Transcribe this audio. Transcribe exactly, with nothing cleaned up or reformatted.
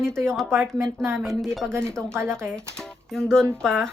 Ito yung apartment namin, hindi pa ganitong kalaki. Yung doon pa.